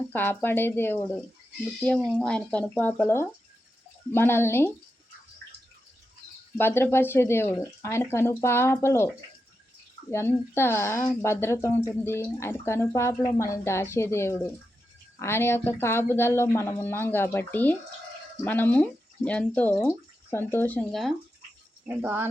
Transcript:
కాపాడే దేవుడు. నిత్యము ఆయన కనుపాపలో మనల్ని భద్రపరిచే దేవుడు. ఆయన కనుపాపలో ఎంత భద్రత ఉంటుంది. ఆయన కనుపాపలో మనల్ని దాచే దేవుడు. ఆయన యొక్క కాపుదల్లో మనం ఉన్నాం కాబట్టి మనము ఎంతో సంతోషంగా, ఎంతో.